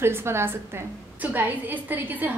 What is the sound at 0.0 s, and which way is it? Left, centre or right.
A woman's voice, right.